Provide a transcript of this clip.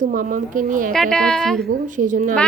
তো মামামকে নিয়ে একা একা ফিরবো, সেই জন্য।